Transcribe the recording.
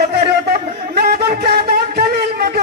کریو تم، مےٚ دوٚپ کیٛاہ تام دٔلیٖل ما۔